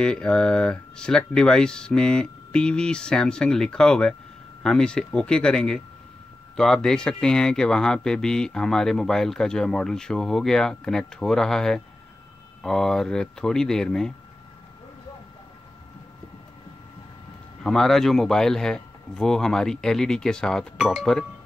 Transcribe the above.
Select device में TV Samsung लिखा हुआ है, हम इसे ओके करेंगे तो आप देख सकते हैं कि वहाँ पे भी हमारे मोबाइल का जो है मॉडल शो हो गया, कनेक्ट हो रहा है। और थोड़ी देर में हमारा जो मोबाइल है वो हमारी एलईडी के साथ प्रॉपर।